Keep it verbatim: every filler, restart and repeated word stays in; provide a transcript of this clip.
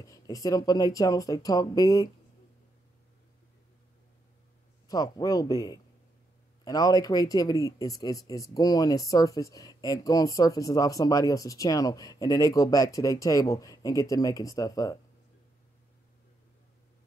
They sit up on their channels, they talk big. Talk real big. And all their creativity is, is, is going and surface and going surfaces off somebody else's channel. And then they go back to their table and get to making stuff up.